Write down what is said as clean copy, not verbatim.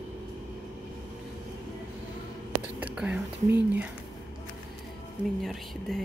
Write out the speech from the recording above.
Тут такая вот мини-орхидея.